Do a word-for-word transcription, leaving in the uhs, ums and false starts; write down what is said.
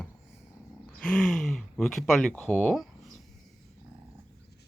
왜 이렇게 빨리 커?